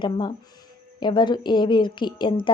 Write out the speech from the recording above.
ఎవరు ఏ వీరికి ఎంత.